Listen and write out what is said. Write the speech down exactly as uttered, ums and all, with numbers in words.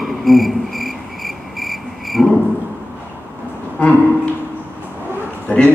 Hmm. Hmm. Hmm. Jadi.